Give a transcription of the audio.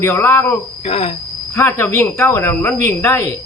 เดียวล่าง ค่ะ ถ้าจะวิ่งเก้าน่ะมันวิ่งได้